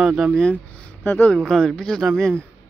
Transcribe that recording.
También. Está todo dibujado, el piso también.